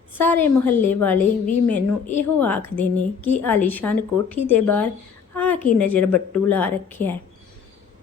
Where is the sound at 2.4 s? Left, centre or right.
Centre.